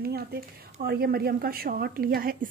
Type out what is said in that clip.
नहीं आते। और ये मरियम का शॉर्ट लिया है।